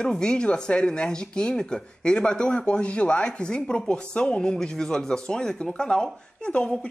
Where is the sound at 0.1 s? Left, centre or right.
Centre.